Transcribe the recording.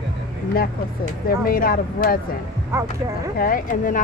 Necklaces. They're made out of resin. Okay. Okay, and then I